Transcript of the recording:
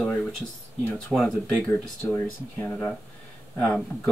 Which is, you know, it's one of the bigger distilleries in Canada, go